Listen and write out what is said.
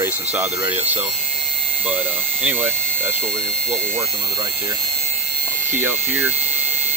Inside the radio itself. But anyway, that's what we're working with right there. I'll key up here.